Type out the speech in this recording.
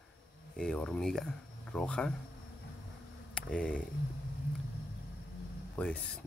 hormiga roja. Pues.